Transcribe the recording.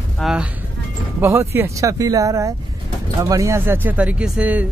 बहुत ही अच्छा फील आ रहा है, बढ़िया से अच्छे तरीके से।